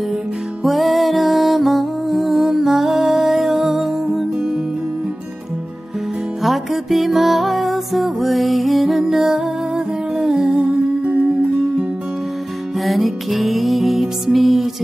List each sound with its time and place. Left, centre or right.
0.7 s music: centre
6.4 s music: centre
10.7 s music: right
12.8 s music: centre